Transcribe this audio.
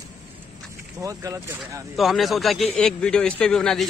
बहुत गलत कर रहे हैं यार। तो हमने सोचा कि एक वीडियो इस पे भी बना दी।